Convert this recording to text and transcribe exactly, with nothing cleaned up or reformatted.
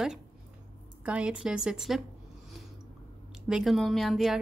Gayet lezzetli. Vegan olmayan diğer